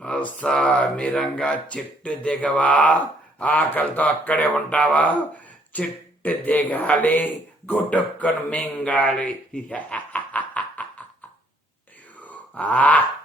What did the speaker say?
మీరంగా చెట్టు దిగవా? ఆకలితో అక్కడే ఉంటావా? చెట్టు దిగాలి, గుటుక్కును మింగాలి. ఆ.